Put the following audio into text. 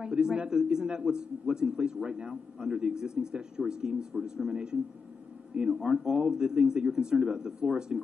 But isn't that what's in place right now under the existing statutory schemes for discrimination? You know, aren't all of the things that you're concerned about, the florist and